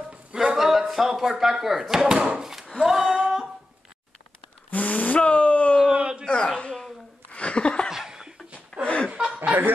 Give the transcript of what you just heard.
Quickly, let's teleport backwards. No! No!